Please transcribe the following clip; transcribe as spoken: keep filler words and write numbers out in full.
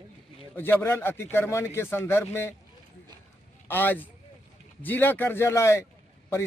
जबरन अतिक्रमण के संदर्भ में आज जिला कार्यालय।